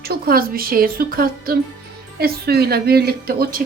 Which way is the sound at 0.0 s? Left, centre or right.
Right.